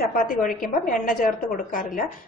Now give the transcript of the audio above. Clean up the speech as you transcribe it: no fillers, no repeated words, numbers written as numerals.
ചപ്പാത്തി കുഴയ്ക്കുമ്പം എണ്ണ ചേർത്ത് കൊടുക്കാറില്ല.